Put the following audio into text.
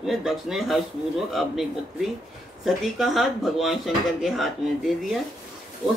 में दक्ष ने हर्षपूर्वक अपनी पुत्री सती का हाथ भगवान शंकर के हाथ में दे दिया।